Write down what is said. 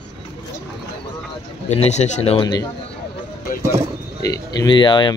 Benny's చిన్నగా ఉంది. 850.